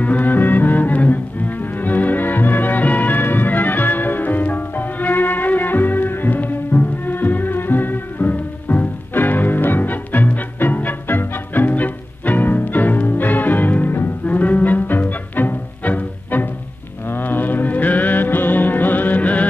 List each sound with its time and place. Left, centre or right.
0.0 s music: left